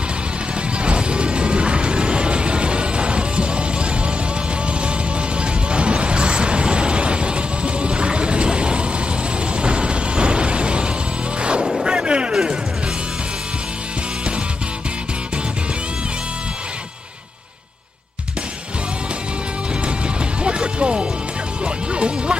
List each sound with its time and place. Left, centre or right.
0.6 s music: right
5.4 s music: right
9.6 s a sound: right
11.3 s music: right
11.8 s a sound: right
20.4 s music: right